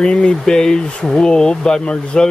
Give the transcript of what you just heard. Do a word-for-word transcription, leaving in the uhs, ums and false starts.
Creamy Beige Wool by Marzocchi.